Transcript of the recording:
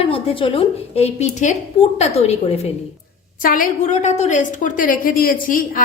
এর মধ্যে চলুন এই পিঠের পুরটা তৈরি করে ফেলি। চালের গুঁড়োটা তো রেস্ট করতে রেখে দিয়েছি।